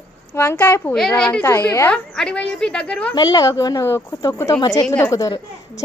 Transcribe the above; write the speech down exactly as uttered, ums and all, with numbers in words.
వంకాయ పువ్వు, వంకాయ. అడిగి చూపి దగ్గర. మెల్లగా తొక్కుతావు, మా చెట్లు తొక్కుతారు.